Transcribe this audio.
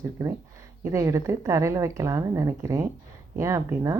வச்சுருக்கிறேன். இதை எடுத்து தரையில் வைக்கலான்னு நினைக்கிறேன். ஏன் அப்படின்னா.